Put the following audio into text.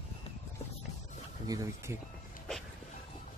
여기도 이렇게.